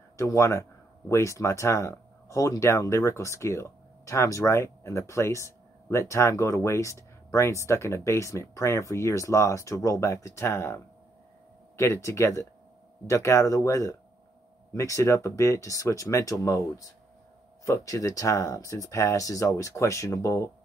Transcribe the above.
Don't wanna waste my time holding down lyrical skill. Time's right and the place. Let time go to waste. Brain stuck in a basement, praying for years lost to roll back the time. Get it together. Duck out of the weather. Mix it up a bit to switch mental modes. Fuck to the time, since past is always questionable.